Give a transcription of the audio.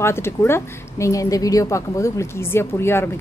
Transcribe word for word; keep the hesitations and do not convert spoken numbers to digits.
பார்த்துட்டு கூட நீங்கள் இந்த வீடியோ பார்க்கும்போது உங்களுக்கு ஈஸியாக புரிய ஆரம்பிக்கும்.